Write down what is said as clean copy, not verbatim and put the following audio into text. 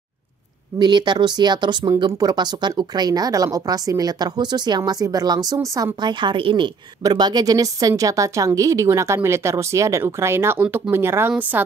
Militer Rusia terus menggempur pasukan Ukraina dalam operasi militer khusus yang masih berlangsung sampai hari ini. Berbagai jenis senjata canggih digunakan militer Rusia dan Ukraina untuk menyerang.